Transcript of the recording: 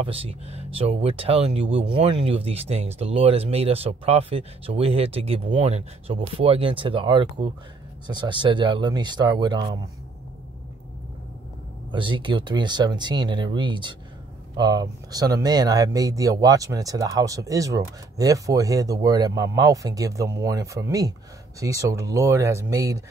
Prophecy. So we're telling you, we're warning you of these things. The Lord has made us a prophet, so we're here to give warning. So before I get into the article, since I said that, let me start with Ezekiel 3:17, and it reads, Son of man, I have made thee a watchman into the house of Israel. Therefore hear the word at my mouth and give them warning from me. See, so the Lord has made